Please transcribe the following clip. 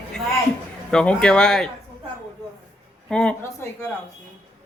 તો શું કહેવાય? સુધારવો જો. હું રસોઈ કરાવશે.